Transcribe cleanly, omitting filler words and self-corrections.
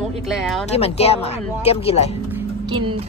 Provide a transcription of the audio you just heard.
อีกแล้วนะ กินเหมือนแก้มอ่ะ แก้มกินอะไร กิน